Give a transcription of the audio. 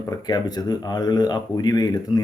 പ്രഖ്യാപിച്ചത്. ആളുകൾ ആ പൊരി വെയിലത്ത്.